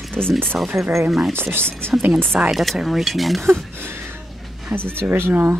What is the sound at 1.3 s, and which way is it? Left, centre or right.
Speech, right.